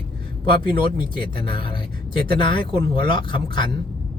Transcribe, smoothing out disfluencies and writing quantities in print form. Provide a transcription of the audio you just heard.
ว่าพี่โน้ตมีเจตนาอะไร เจตนาให้คนหัวเราะขำขัน